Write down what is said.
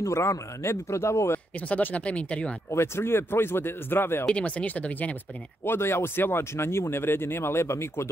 Rano, ja ne bi prodavao ove. Mi smo sad došli da napravimo intervju. Ove crljive proizvode zdrave. Vidimo se, ništa, doviđenja, gospodine. Odo ja u selo, znači na njivu ne vredi, nema leba, mi kod.